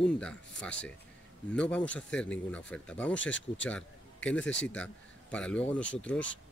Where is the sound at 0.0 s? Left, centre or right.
Centre.